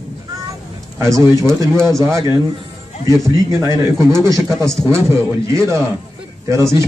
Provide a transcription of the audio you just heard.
Also ich wollte nur sagen, wir fliegen in eine ökologische Katastrophe und jeder, der das nicht